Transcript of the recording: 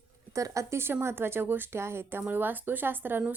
तर अतिशय महत्त्वाच्या गोष्टी आहेत. त्यामुळे वास्तुशास्त्रानुसार.